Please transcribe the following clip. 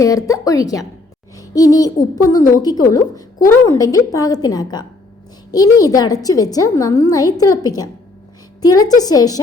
ചേർത്ത് ഒഴിക്കാം. ഇനി ഉപ്പൊന്ന് നോക്കിക്കോളൂ, കുറവുണ്ടെങ്കിൽ പാകത്തിനാക്കാം. ഇനി ഇത് അടച്ചു വെച്ച് നന്നായി തിളപ്പിക്കാം. തിളച്ച ശേഷം.